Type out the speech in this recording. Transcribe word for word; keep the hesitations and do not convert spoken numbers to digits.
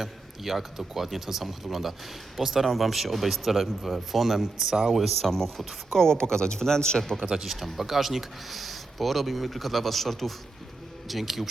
Jak dokładnie ten samochód wygląda. Postaram Wam się obejść telefonem cały samochód w koło, pokazać wnętrze, pokazać gdzieś tam bagażnik. Porobimy kilka dla Was shortów. Dzięki.